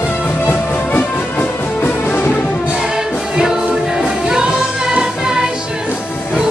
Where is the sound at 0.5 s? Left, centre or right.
Left.